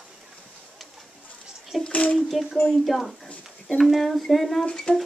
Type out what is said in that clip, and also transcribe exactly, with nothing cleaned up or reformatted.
Hickory dickory dock, the mouse ran up the